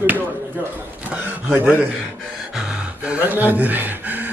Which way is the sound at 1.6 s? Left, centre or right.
Right.